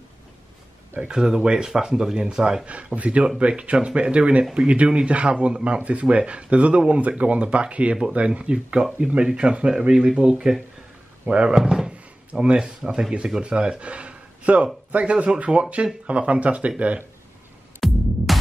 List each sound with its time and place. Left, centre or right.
1.0 s speech: centre
17.7 s music: centre